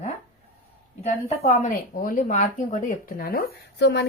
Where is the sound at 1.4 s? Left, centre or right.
Left.